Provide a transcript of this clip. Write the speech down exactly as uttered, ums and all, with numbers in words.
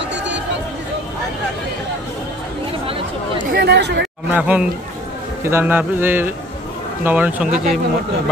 আমরা এখন কেদারনাথের নবারুণ সঙ্গে যে।